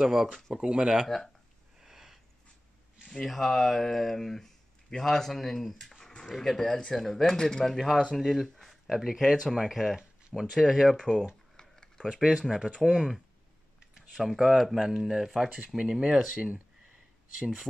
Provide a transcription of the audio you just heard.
Hvor god man er. Ja. Vi har sådan en, ikke at det altid er nødvendigt, men vi har sådan en lille applikator, man kan montere her på spidsen af patronen, som gør, at man faktisk minimerer sin.